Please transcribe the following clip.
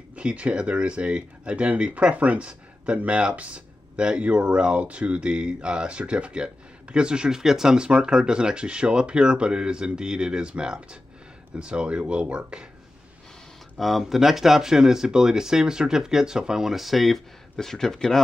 keychain, there is a identity preference that maps that URL to the certificate. Because the certificate's on the Smartcard doesn't actually show up here, but it is indeed, it is mapped. And so it will work. The next option is the ability to save a certificate. So if I want to save the certificate out,